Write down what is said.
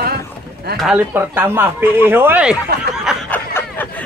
Kali pertama piih, woi.